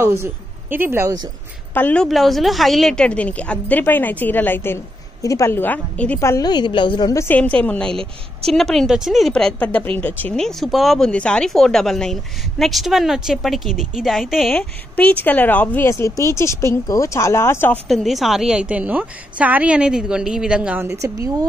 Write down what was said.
Blouse, ఇది blouse, పళ్ళు బ్లౌజులు హైలైటెడ్ దీనికి, అద్దరిపైన చీరలు అయితే. ఇది పల్లువా? ఇది పళ్ళు, ఇది బ్లౌజ్, రెండు సేమ్ సేమ్ ఉన్నాయిలే. చిన్న ప్రింట్ వచ్చింది, ఇది పెద్ద ప్రింట్ వచ్చింది. సూపర్బ్ ఉంది sorry, 499. Next one వచ్చేప్పటికి ఇది అయితే peach colour, obviously peachish pink, చాలా సాఫ్ట్ ఉంది సారీ అయితేను. సారీ అనేది ఇదిగోండి ఈ విధంగా ఉంది. ఇట్స్.